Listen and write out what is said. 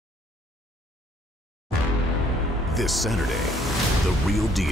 This Saturday, The Real Deal.